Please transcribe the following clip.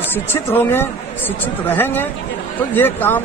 शिक्षित होंगे, शिक्षित रहेंगे तो ये काम।